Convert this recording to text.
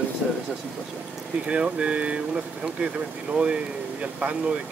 Esa situación. Ingeniero, de una situación que se ventiló de Villalpando, de